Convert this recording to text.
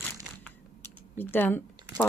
You then